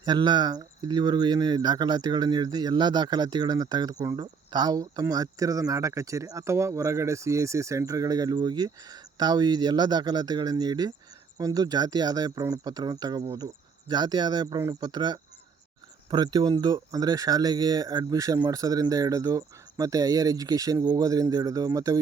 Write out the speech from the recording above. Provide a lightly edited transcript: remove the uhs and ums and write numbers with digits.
ಎಲ್ಲ ಇಲ್ಲಿವರೆಗೂ ಏನು ದಾಖಲಾತಿಗಳನ್ನು ಹೇಳಿದೆ, ಎಲ್ಲ ದಾಖಲಾತಿಗಳನ್ನು ತೆಗೆದುಕೊಂಡು ತಾವು ತಮ್ಮ ಹತ್ತಿರದ ನಾಡ ಕಚೇರಿ ಅಥವಾ ಹೊರಗಡೆ CSC ಸೆಂಟ್ರ್ಗಳಿಗೆ ಅಲ್ಲಿ ಹೋಗಿ ತಾವು ಈ ಎಲ್ಲ ದಾಖಲಾತಿಗಳನ್ನು ನೀಡಿ ಒಂದು ಜಾತಿ ಆದಾಯ ಪ್ರಮಾಣ ಪತ್ರವನ್ನು ತಗೋಬೋದು. ಜಾತಿ ಆದಾಯ ಪ್ರಮಾಣ ಪತ್ರ ಪ್ರತಿಯೊಂದು ಅಂದರೆ ಶಾಲೆಗೆ ಅಡ್ಮಿಷನ್ ಮಾಡಿಸೋದ್ರಿಂದ ಹಿಡಿದು ಮತ್ತು ಹೈಯರ್ ಎಜುಕೇಷನ್ಗೆ ಹೋಗೋದ್ರಿಂದ ಹಿಡಿದು ಮತ್ತು.